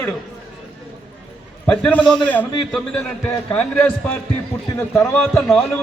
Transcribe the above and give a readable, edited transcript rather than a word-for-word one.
1889 అంటే కాంగ్రెస్ పార్టీ పుట్టిన తర్వాత 4